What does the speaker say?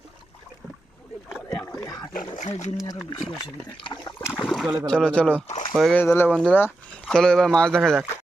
চলো চলো, হয়ে গেছে তাহলে বন্ধুরা। চলো এবার মাছ দেখা যাক।